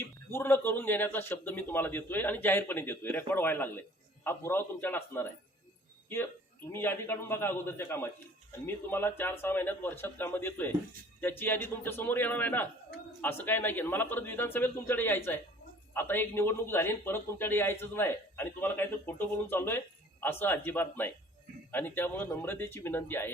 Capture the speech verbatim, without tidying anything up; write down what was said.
पूर्ण करून देण्याचा शब्द मी तुम्हाला देतोय आणि जाहीरपणे देतोय. रेकॉर्ड व्हायला लागले, हा पुरावा तुमच्याकडे असणार आहे की तुम्ही यादी काढून बघा अगोदरच्या कामाची आणि मी तुम्हाला चार सहा महिन्यात, वर्षात कामं देतोय, त्याची यादी तुमच्या समोर येणार आहे ना. असं काय नाही की मला परत विधानसभेला तुमच्याकडे यायचं आहे. आता एक निवडणूक झाली आणि परत तुमच्याकडे यायचंच नाही आणि तुम्हाला काहीतरी खोटं बोलून चाललोय असं अजिबात नाही. आणि त्यामुळे नम्रतेची विनंती आहे.